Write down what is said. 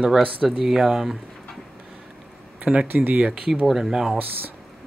The rest of the connecting the keyboard and mouse.